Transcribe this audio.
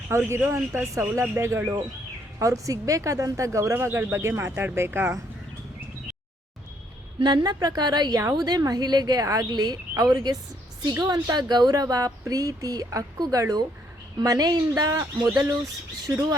ಅವ್ರಿಗಿರೋ ಅಂಥ ಸೌಲಭ್ಯಗಳು, ಅವ್ರಿಗೆ ಸಿಗಬೇಕಾದಂಥ ಗೌರವಗಳ ಬಗ್ಗೆ ಮಾತಾಡಬೇಕಾ? ನನ್ನ ಪ್ರಕಾರ ಯಾವುದೇ ಮಹಿಳೆಗೆ ಆಗಲಿ, ಅವ್ರಿಗೆ ಸಿಗುವಂಥ ಗೌರವ, ಪ್ರೀತಿ, ಹಕ್ಕುಗಳು ಮನೆಯಿಂದ ಮೊದಲು ಶುರು.